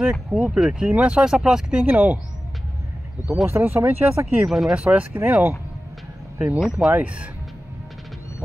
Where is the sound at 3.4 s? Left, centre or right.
Right.